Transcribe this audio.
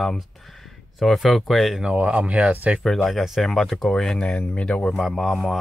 So it felt great, you know. I'm here at Safeway, like I said, I'm about to go in and meet up with my mama.